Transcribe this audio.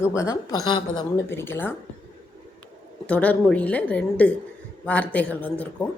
பகுபதம் பகாபதம்னு பிரிக்கலாம். தொடர்மொழியில் 2 வார்த்தைகள் வந்திருக்கும்.